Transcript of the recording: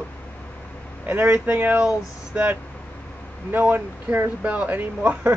And everything else that no one cares about anymore.